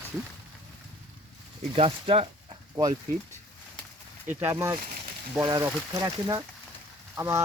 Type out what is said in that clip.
এই গাছটা কয় ফিট এটা আমার বলার অপেক্ষা রাখে না। আমার।